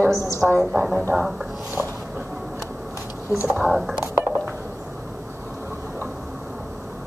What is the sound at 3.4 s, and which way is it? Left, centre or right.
Speech, centre.